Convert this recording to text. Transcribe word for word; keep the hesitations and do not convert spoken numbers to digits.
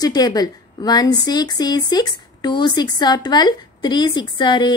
Table one six is six, two six are twelve, three six are.